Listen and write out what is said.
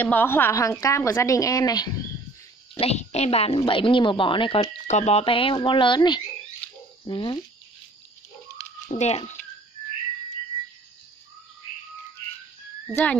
Bó hỏa hoàng cam của gia đình em này. Đây, em bán 70.000 một bó này, có bó bé, bó lớn này. Ừ. Đây ạ. Rất là